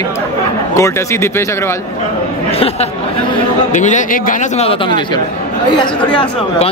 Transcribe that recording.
कोर्टसी दीपेश अग्रवाल। दिग्विजय एक गाना सुना लता मंगेशकर। ऐसे थोड़ी।